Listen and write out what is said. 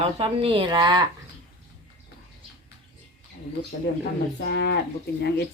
เอาซ้ำนี่ละ หลุดก็เรื่องธรรมชาติบ่เป็นหยัง